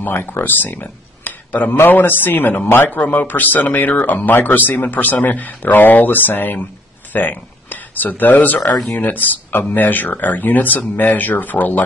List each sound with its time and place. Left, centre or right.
0.0 s speech: left